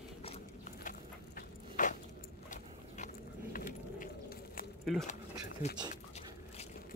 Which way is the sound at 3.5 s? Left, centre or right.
Left.